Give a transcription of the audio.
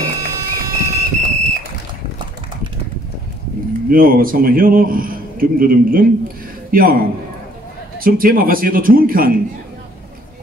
Ja, was haben wir hier noch? Düm, düm, düm. Ja, zum Thema, was jeder tun kann.